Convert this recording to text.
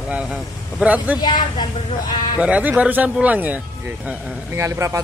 Berarti dan berdoa. Berarti barusan pulang ya? Nggih. Ningali.